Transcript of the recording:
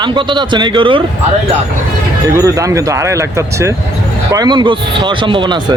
দাম কত যাচ্ছেন এই গরুর? 2.5 লাখ। এই গরুর দাম কিন্তু 2.5 লাখ চাচ্ছে। কয় মণ গোস হওয়ার সম্ভাবনা আছে?